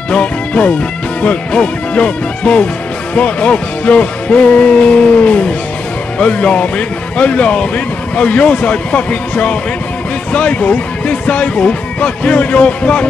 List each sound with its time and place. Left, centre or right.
0.1 s speech: left